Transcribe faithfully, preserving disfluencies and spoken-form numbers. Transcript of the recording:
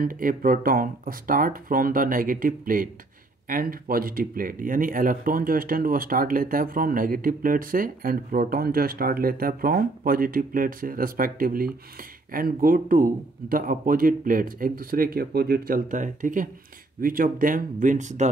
A proton start from the negative plate and positive plate, यानी electron जो student वो start लेता है from negative plate से एंड प्रोटॉन जो स्टार्ट लेता है from positive plate से respectively, and go to the opposite plates, एक दूसरे के अपोजिट चलता है, ठीक है। Which of them wins the